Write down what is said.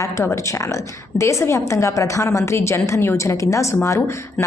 Back to our channel. దేశవ్యాప్తంగా ప్రధానమంత్రి జన్ధన్ యోజన కింద సుమారు